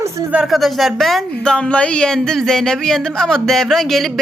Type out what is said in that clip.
Mısınız arkadaşlar? Ben Damla'yı yendim, Zeynep'i yendim ama Devran gelip